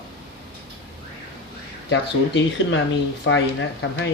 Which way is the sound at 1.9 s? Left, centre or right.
Left.